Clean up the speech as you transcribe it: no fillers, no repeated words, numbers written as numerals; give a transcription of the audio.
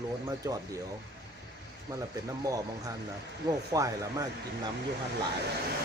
โลนมาจอดเดียว มันละเป็นน้ำบ่อมองหันนะโง่ควายละมากินน้ำอยู่หันหลาย